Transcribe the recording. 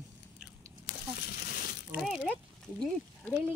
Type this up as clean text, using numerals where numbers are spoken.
Pare, let. Sige. Dili.